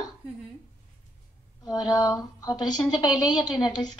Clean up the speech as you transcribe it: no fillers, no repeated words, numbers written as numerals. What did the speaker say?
और ऑपरेशन से पहले ही टिनिटस।